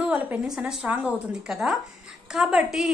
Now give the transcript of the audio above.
వాళ్ళ పెన్నిస్ అనేది స్ట్రాంగ్ అవుతుంది కదా. కాబట్టి.